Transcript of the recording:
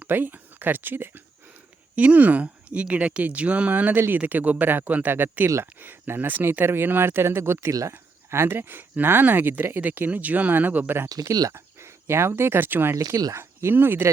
ರೂಪಾಯಿ ಖರ್ಚಿದೆ. ಇನ್ನು ಈ ಗಿಡಕ್ಕೆ ಜೀವಮಾನದಲ್ಲಿ ಇದಕ್ಕೆ ಗೊಬ್ಬರ ಹಾಕುವಂಥ ಅಗತ್ಯ ಇಲ್ಲ. ನನ್ನ ಸ್ನೇಹಿತರು ಏನು ಮಾಡ್ತಾರೆ ಅಂತ ಗೊತ್ತಿಲ್ಲ, ಆದರೆ ನಾನಾಗಿದ್ದರೆ ಇದಕ್ಕಿನ್ನು ಜೀವಮಾನ ಗೊಬ್ಬರ ಹಾಕಲಿಕ್ಕಿಲ್ಲ, ಯಾವುದೇ ಖರ್ಚು ಮಾಡಲಿಕ್ಕಿಲ್ಲ. ಇನ್ನು ಇದರಲ್ಲಿ.